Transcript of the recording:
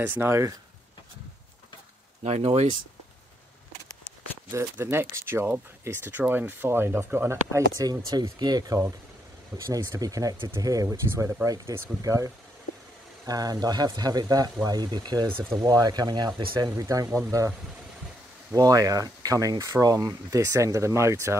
There's no noise. The next job is to try and find, I've got an 18 tooth gearcog which needs to be connected to here, which is where the brake disc would go. And I have to have it that way because of the wire coming out this end. We don't want the wire coming from this end of the motor.